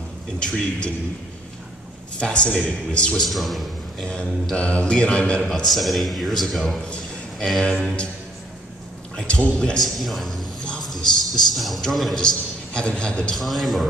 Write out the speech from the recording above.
Intrigued and fascinated with Swiss drumming. And Lee and I met about 7-8 years ago, and I told Lee, I said, you know, I love this style of drumming. I just haven't had the time or